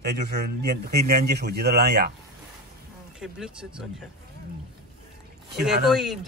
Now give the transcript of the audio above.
这就是可以连接手机的蓝牙。 Okay, Bluetooth. Okay. 其他的。